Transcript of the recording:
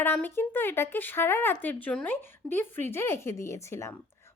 আর আমি কিন্তু এটাকে সারা রাতের জন্যই ডিপ ফ্রিজে রেখে দিয়েছিলাম।